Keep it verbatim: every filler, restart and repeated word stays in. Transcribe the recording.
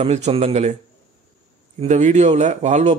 தமிழ் சொந்தங்களே, இந்த வீடியோவில் வால்வோ.